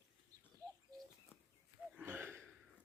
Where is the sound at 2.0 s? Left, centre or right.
Right.